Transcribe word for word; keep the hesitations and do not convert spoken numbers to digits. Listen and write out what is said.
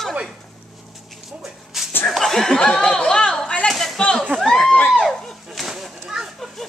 Oh, wow! I like that pose.